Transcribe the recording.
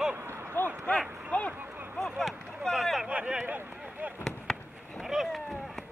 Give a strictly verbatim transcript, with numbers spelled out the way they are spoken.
Бар, бар, бар, я, я. Хорош.